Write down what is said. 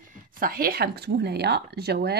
صحيح. نكتبو هنايا الجواب.